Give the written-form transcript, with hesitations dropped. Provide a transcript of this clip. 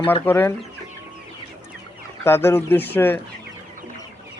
খামার করেন তাদের উদ্দেশ্যে।